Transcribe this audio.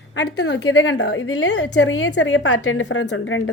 അടുത്ത് നോക്കിയതേ കണ്ടോ, ഇതിൽ ചെറിയ ചെറിയ പാറ്റേൺ ഡിഫറൻസ് ഉണ്ട്. രണ്ട്.